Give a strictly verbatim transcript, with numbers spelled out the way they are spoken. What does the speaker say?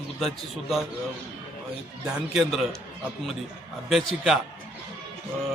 बुद्धाची सुद्धा अ, एक ध्यान केंद्र आतमध्ये अभ्यासिका. अ,